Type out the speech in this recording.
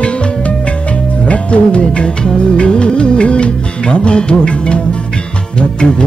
රතු වෙනකල් මම බොන්නම් රතු.